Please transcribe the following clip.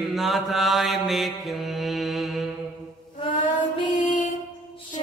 നാഥാ എന്നേക്കും. ആമേൻ.